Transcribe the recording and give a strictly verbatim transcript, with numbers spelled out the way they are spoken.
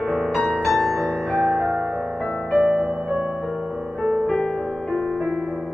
(no speech)